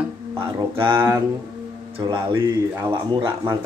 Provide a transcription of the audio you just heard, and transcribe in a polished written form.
Pak Rokan, aja lali awakmu rak.